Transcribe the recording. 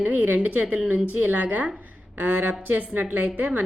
ఈ రెండు చేతుల నుంచి ఇలాగా రబ్ చేసినట్లయితే.